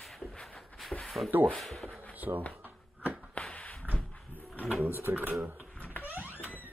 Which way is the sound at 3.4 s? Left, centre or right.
Left.